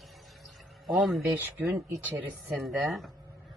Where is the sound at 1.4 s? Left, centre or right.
Right.